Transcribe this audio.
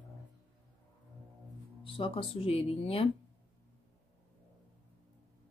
Só com a sujeirinha.